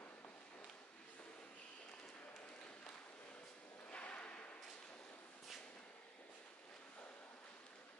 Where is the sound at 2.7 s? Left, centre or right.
Left.